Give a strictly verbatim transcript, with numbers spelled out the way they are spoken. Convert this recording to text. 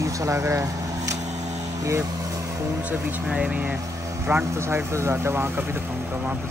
सा लग रहा है, ये फूल से बीच में आए हुए हैं। फ्रंट तो साइड पर ज़्यादा, वहाँ का भी दिखाऊंगा, वहाँ पर।